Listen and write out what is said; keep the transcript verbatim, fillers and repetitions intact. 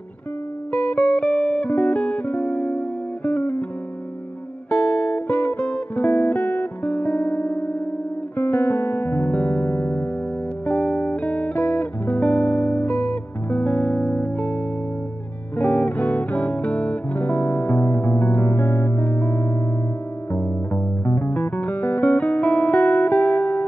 (no speech)